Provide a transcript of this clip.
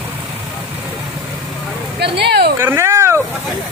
Karneu. Karneu.